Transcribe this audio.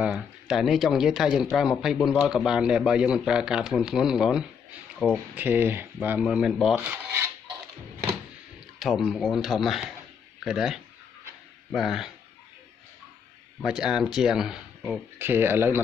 តែនេះចង់និយាយថាយើងប្រើ24វ៉ុលក៏បានដែរបើយើងមិនប្រើការធ្ងន់ធ្ងន់បងប្អូន។ OK បាទមើល mainboard ធំបងប្អូនធំណាស់ឃើញទេបាទមួយឆ្អាមជាង។ OK ឥឡូវមក។